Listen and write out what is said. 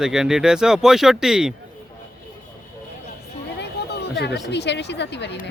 Second hit হয়েছে, ও 65। আশা করছি। 20-এর বেশি যেতে পারি না।